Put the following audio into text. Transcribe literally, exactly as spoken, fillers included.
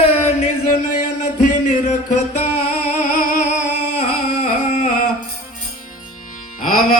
નિજ નયનથી નિરખતા. આવા.